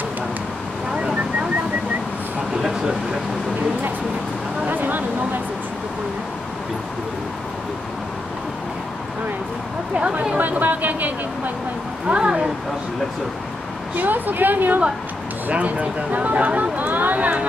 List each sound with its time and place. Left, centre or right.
0.9 s a sound: right
4.6 s a sound: right
10.3 s speech: right
12.1 s speech: centre
13.9 s speech: right
15.5 s speech: right